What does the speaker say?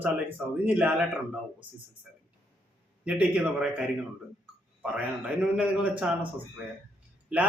ചാനലിലേക്ക് സ്വാഗതം. ഇനി ലാലേട്ടൻ ഉണ്ടാവുമോ സീസൺ 7? ഞെട്ടിക്കുന്ന കുറേ കാര്യങ്ങളുണ്ട് പറയാനുണ്ട്. അതിന് മുന്നേ നിങ്ങളുടെ ചാനൽ സബ്സ്ക്രൈബ് ചെയ്യാം.